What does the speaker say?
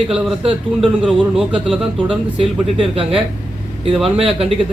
கலவரத்தை தூண்டணுங்கிற ஒரு நோக்கத்தில் தான் தொடர்ந்து செயல்பட்டுட்டே இருக்காங்க. இதை வன்மையாக கண்டிக்க.